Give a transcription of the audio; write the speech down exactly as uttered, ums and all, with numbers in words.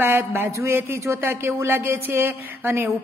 બાજુએથી જોતા કેવું લાગે છે અને.